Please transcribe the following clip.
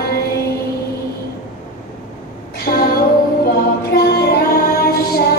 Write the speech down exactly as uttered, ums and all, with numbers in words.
เขา บอกพระราชา